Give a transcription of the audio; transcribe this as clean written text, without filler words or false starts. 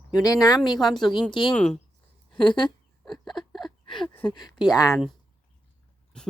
อยู่ในน้ำมีความสุขจริงๆ พี่อ่าน